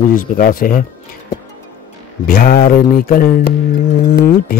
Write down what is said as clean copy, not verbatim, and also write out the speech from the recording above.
इस प्रकार से है। भ्यार निकल।